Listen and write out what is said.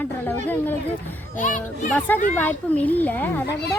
அளவுக்கு எங்களுக்கு வசதி வாய்ப்பும் இல்லை. அதை விட.